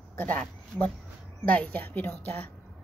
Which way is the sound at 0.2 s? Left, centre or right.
Left.